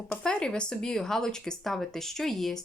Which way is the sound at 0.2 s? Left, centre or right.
Centre.